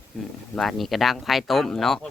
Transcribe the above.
บาดนี้ก็ดังไฟต้มเนาะ